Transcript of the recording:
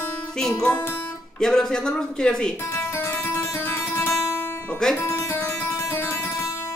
5. Y a velocidad normal se escucharía así. ¿Ok?